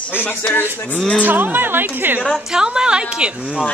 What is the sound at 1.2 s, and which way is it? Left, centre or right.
Speech, right.